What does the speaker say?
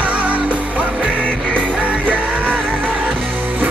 A régi helyen.